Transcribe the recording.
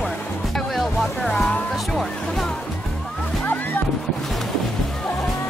I will walk around the shore. Come on.